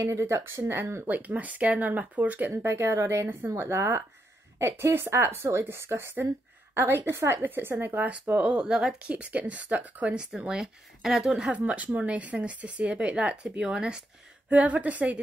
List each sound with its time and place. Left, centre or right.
0.0 s a woman's voice: right
1.0 s speech: right
2.6 s a woman's voice: right
3.3 s speech: right
3.6 s speech: right
4.6 s a woman's voice: right
7.4 s speech: right
8.5 s a woman's voice: centre
9.0 s speech: right
10.1 s a woman's voice: centre
11.5 s speech: right
13.7 s a woman's voice: centre
14.5 s speech: right